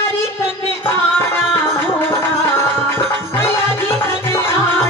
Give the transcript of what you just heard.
तन्ने आणा होगा, मैया जी तन्ने आणा।